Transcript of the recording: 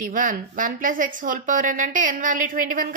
1 1 plus x whole power n అంటే ఎన్ value 21.